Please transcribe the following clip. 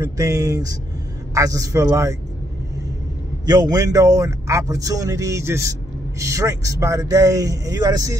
Things. I just feel like your window and opportunity just shrinks by the day, and you got to see.